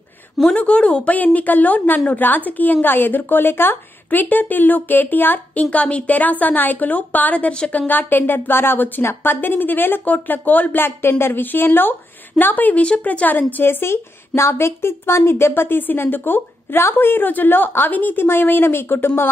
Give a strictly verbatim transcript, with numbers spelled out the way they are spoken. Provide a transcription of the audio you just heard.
మునుగోడు ఉప ఎన్నికల్లో నన్ను రాజకీయంగా ఎదుర్కోలేక ట్విట్టర్ టిల్లు కేటీఆర్ ఇంకా మీ తెరాస నాయకులు పారదర్శకంగా టెండర్ ద్వారా వచ్చిన పద్దెనిమిది వేల కోట్ల coal block tender విషయంలో నాపై విష ప్రచారం చేసి నా వ్యక్తిత్వాన్ని దెబ్బతీసినందుకు రాబోయే రోజుల్లో అవినీతిమయమైన మీ కుటుంబం.